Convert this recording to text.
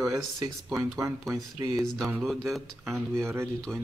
6.1.3 is downloaded and we are ready to